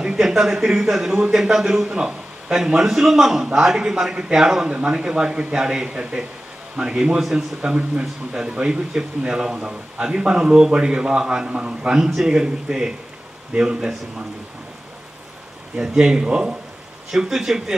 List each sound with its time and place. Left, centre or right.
0.0 s a man's voice: centre
12.0 s speech: centre
12.3 s a man's voice: centre
15.7 s a man's voice: centre